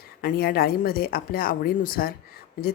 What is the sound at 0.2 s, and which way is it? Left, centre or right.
A woman's voice, left.